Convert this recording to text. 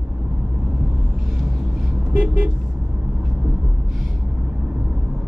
(no speech)